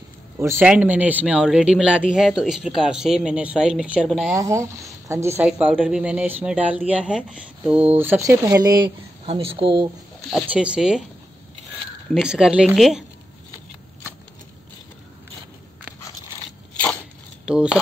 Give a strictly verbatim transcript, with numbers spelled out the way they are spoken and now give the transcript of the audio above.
और सैंड मैंने इसमें ऑलरेडी मिला दी है। तो इस प्रकार से मैंने सॉइल मिक्सचर बनाया है। फंजीसाइड पाउडर भी मैंने इसमें डाल दिया है। तो सबसे पहले हम इसको अच्छे से मिक्स कर लेंगे। तो सब।